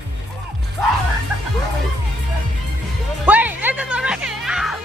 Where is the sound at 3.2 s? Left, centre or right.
Centre.